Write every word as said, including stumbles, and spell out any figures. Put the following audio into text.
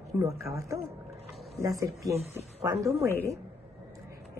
No acaba todo. La serpiente, cuando muere,